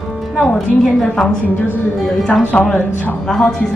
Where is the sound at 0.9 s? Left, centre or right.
Centre.